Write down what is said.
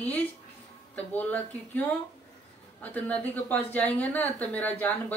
तो बोला कि क्यों? तो नदी के पास जाएंगे ना तो मेरा जान।